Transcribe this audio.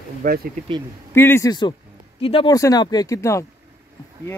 वैसी थी पीली। पीली सरसों। कितना पोर्शन है आपके, कितना? ये।